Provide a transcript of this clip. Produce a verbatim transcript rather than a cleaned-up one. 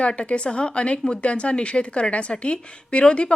अटकेसह अनेक मुद्द्यांचा निषेध करण्यासाठी विरोधी.